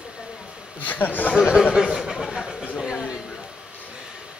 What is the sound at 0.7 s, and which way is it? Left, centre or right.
Speech, left.